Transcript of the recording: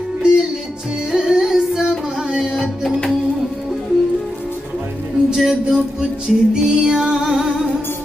दिल च समाया तूं, जदों पुछदियां।